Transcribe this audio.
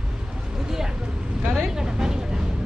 का रे?